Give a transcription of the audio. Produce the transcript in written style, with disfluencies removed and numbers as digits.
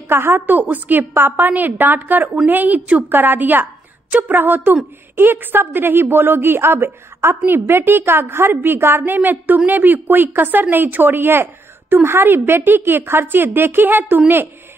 कहा तो उसके पापा ने डांटकर उन्हें ही चुप करा दिया। चुप रहो तुम, एक शब्द नहीं बोलोगी अब। अपनी बेटी का घर बिगाड़ने में तुमने भी कोई कसर नहीं छोड़ी है। तुम्हारी बेटी के खर्चे देखे हैं तुमने?